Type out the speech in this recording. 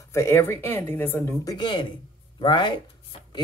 For every ending, there's a new beginning, right?